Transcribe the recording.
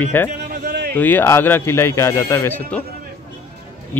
है। तो ये आगरा किला ही कहा जाता है वैसे तो।